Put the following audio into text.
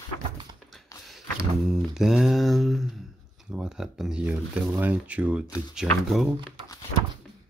And then what happened here? They went to the jungle.